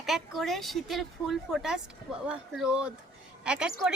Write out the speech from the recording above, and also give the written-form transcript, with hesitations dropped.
এক এক করে শীতের ফুল ফোটা, বাবা রোদ, এক এক করে।